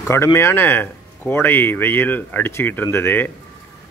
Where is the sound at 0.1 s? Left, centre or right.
Left.